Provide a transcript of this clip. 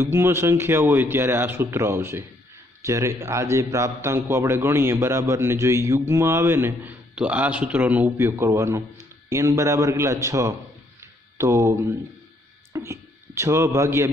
યુગ્મ સંખ્યા હોય ત્યારે આ સૂત્ર આવશે. જ્યારે આ જે પ્રાપ્તાંકો આપણે ગણીએ, બરાબર ને, જો યુગ્મ આવે ને તો આ સૂત્રનો ઉપયોગ કરવાનો. એન બરાબર કેટલા? 6. તો 6 ભાગ્યા